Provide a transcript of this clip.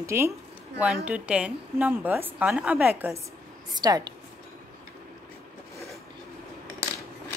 Counting 1 to 10 numbers on abacus. Start.